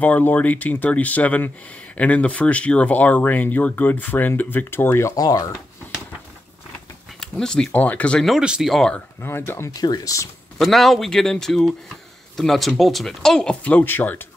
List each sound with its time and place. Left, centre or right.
0.0 s speech: left
5.1 s speech: left
7.2 s speech: centre
7.7 s speech: left
8.4 s speech: centre
9.2 s speech: left
9.8 s speech: left
10.6 s speech: centre
13.7 s speech: left